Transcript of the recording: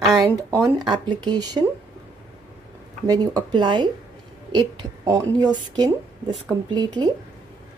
And on application, when you apply it on your skin, this completely,